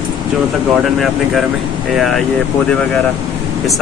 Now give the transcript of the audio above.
जो मतलब गार्डन में अपने घर में या ये पौधे वगैरह ये सब।